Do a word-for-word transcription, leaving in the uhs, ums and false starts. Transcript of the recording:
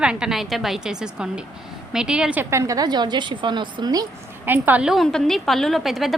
వెంటనే అయితే బై చేసేసుకోండి. మెటీరియల్ చెప్పాను కదా, జార్జెట్ షిఫాన్ వస్తుంది. అండ్ పళ్ళు ఉంటుంది. పళ్ళులో పెద్ద పెద్ద.